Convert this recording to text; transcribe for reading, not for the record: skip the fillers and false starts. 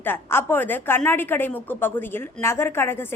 அப்பொழுது கண்ணாடிக்கடை முக்கு பகுதியில் நகர் கழக.